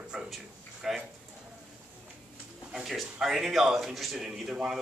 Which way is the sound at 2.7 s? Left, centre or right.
Centre.